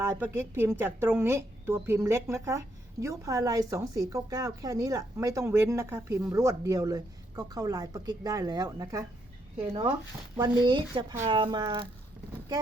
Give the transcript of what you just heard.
ลายป้ากิ๊กพิมพ์จากตรงนี้ตัวพิมพ์เล็กนะคะ ยุพาลัย2499 แค่นี้ละไม่ต้องเว้นนะคะ พิมพ์รวดเดียวเลย ก็เข้าลายป้ากิ๊กได้แล้วนะคะโอเคเนาะวันนี้จะพามา แก้